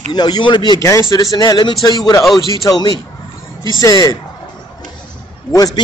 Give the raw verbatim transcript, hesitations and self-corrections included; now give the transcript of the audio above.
You know, you wanna be a gangster, this and that. Let me tell you what an O G told me. He said, what's being